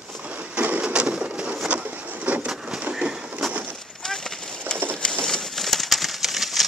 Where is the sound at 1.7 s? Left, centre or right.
Right.